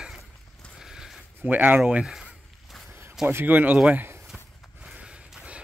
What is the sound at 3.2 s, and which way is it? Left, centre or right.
Speech, right.